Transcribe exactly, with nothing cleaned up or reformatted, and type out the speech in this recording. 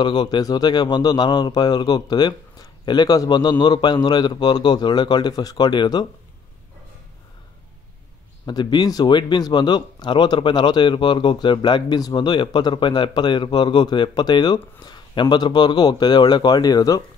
ಹೋಗ್ತದೆ. ಸೌತೆಕಾಯಿ ಬಂದು ನಾನ್ನೂರು ರೂಪಾಯಿವರೆಗೂ ಹೋಗ್ತದೆ. ಎಲೆಕೋಸು ಬಂದು ನೂರು ರೂಪಾಯಿಂದ ನೂರೈವತ್ತು ರೂಪಾಯಿವರೆಗೂ ಹೋಗ್ತದೆ. ಒಳ್ಳೆ quality, first quality ಇರೋದು. ಮತ್ತು beans, white beans ಬಂದು ಅರವತ್ತು ರೂಪಾಯಿಂದ ಅರವತ್ತೈದು ರೂಪಾಯಿವರೆಗೂ ಹೋಗ್ತದೆ. ಬ್ಲ್ಯಾಕ್ ಬೀನ್ಸ್ ಬಂದು ಎಪ್ಪತ್ತು ರೂಪಾಯಿಂದ ಎಪ್ಪತ್ತೈದು ರೂಪಾಯಿವರೆಗೂ ಹೋಗ್ತದೆ. ಎಪ್ಪತ್ತೈದು ಎಂಬತ್ತು ರೂಪಾಯಿವರೆಗೂ ಹೋಗ್ತದೆ. ಒಳ್ಳೆ ಕ್ವಾಲಿಟಿ ಇರೋದು.